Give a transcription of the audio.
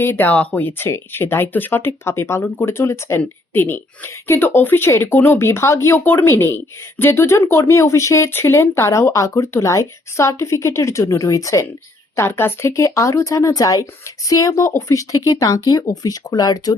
দেওয়া হয়েছে। সে দায়িত্ব সঠিকভাবে পালন করে চলেছেন তিনি। কিন্তু অফিসের কোনো বিভাগীয় কর্মী নেই। যে দুজন কর্মী অফিসে ছিলেন, তারাও আগরতলায় সার্টিফিকেটের জন্য রয়েছেন। তার কাছ থেকে আরও জানা যায়, সিএমও অফিস থেকে তাকে অফিস খোলার জন্য।